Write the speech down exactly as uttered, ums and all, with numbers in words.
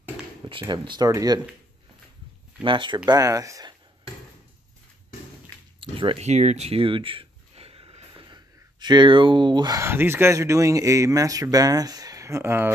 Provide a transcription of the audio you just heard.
which they haven't started yet. Master bath is right here. It's huge. So these guys are doing a master bath. Uh,